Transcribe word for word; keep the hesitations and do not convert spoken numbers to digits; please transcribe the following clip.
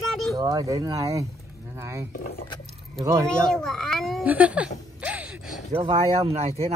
Rồi đến này, đến này. Được rồi, giữa vai em này thế nào?